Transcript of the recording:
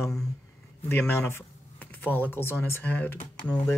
The amount of follicles on his head and all